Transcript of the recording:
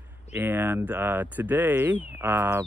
And today,